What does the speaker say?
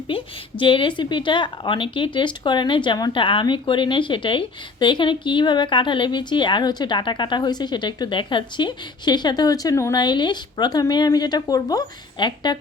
যে রেসিপিটা অনেকেই টেস্ট করে নেয়, যেমনটা আমি করি নাই সেটাই। তো এখানে কীভাবে কাঁঠালে বিচি আর হচ্ছে ডাটা কাটা হয়েছে সেটা একটু দেখাচ্ছি। সেই সাথে হচ্ছে নোনা ইলিশ। প্রথমে আমি যেটা করব, একটা